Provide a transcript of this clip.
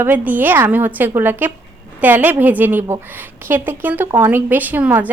দিয়ে আমি হচ্ছে এগুলাকে তেলে ভেজে নিব। খেতে কিন্তু অনেক বেশি মজা।